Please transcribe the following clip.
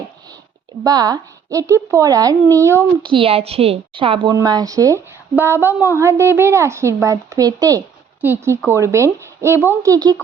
বা এটি পড়ার নিয়ম কি আছে? শ্রাবণ মাসে বাবা মহাদেবের আশীর্বাদ পেতে কী কী করবেন এবং কী কী